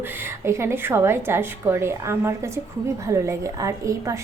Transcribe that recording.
এখানে সবাই চাষ করে, আমার কাছে খুবই ভালো লাগে। আর এই পাশে।